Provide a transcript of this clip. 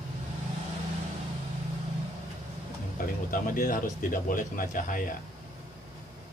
Yang paling utama dia harus tidak boleh kena cahaya.